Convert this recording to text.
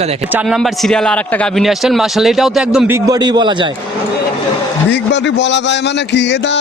দেখেন 4 number serial আর একটা গাভী নিয়ে আসলেন, মাশাআল্লাহ, এটাও তো একদম বিগ বডি বলা যায়। বিগ বডি বলা যায় মানে কি, এটা।